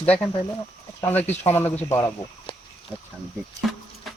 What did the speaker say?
দেখেন তাহলে, আমরা কিছু সামান্য কিছু বাড়াবো। আচ্ছা, আমি দেখছি।